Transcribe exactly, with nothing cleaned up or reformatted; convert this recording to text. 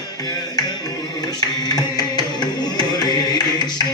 Shri Gauri.